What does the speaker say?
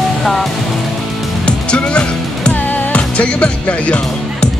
Stop. To the left. Take it back now, y'all.